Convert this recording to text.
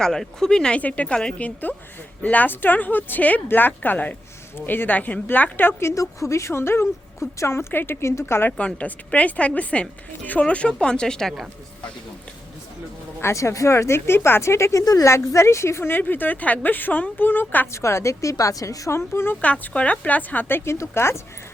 Colour, খুবই nice একটা colour কিন্তু। লাস্ট অন হচ্ছে ব্ল্যাক কালার। এই যে দেখেন, ব্ল্যাকটাও কিন্তু খুবই সুন্দর এবং খুব চমৎকার একটা কিন্তু colour contrast. Price থাকবে সেম 1650 টাকা। আচ্ছা ভিউয়ার্স, দেখতেই পাচ্ছেন এটা কিন্তু লাক্সারি শিফনের ভিতরে থাকবে, সম্পূর্ণ কাজ করা। দেখতেই পাচ্ছেন সম্পূর্ণ কাজ করা, প্লাস হাতে কিন্তু কাজ।